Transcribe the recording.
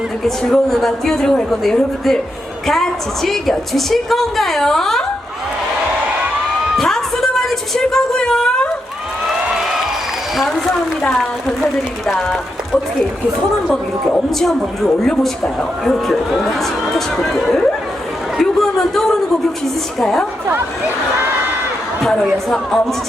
여러분들께 즐거운 음악 띄워드리고 갈 건데 여러분들 같이 즐겨주실 건가요? 박수도 많이 주실 거고요. 감사합니다. 감사드립니다. 어떻게 이렇게 손 한번 이렇게 엄지 한번 이렇게 올려보실까요? 이렇게 오늘 하실 분들. 요거 하면 떠오르는 곡이 혹시 있으실까요? 바로 이어서 엄지.